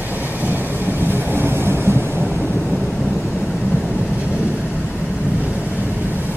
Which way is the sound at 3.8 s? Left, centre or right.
Right.